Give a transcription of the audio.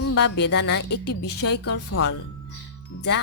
বা বেদানা একটি বিস্ময়কর ফল, যা